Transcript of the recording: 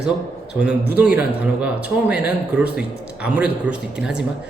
그래서 저는 무동이라는 단어가 처음에는 아무래도 그럴 수 있긴 하지만.